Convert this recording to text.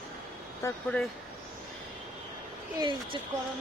তারপরে এই যে করলা।